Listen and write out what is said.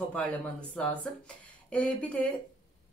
Toparlamanız lazım. Bir de